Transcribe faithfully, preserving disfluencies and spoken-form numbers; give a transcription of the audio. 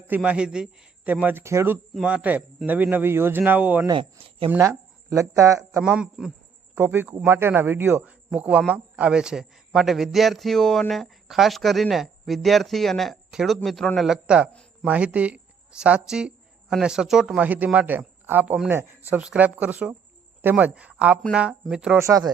માહિતી તેમજ ખેડૂત માટે નવી નવી યોજનાઓ અને એમના લગતા તમામ ટોપિક માટેના વિડીયો મૂકવામાં આવે છે. માટે વિદ્યાર્થીઓને, ખાસ કરીને વિદ્યાર્થી અને ખેડૂત મિત્રોને લગતા માહિતી, સાચી અને સચોટ માહિતી માટે આપ અમને સબસ્ક્રાઈબ કરશો તેમજ આપના મિત્રો સાથે.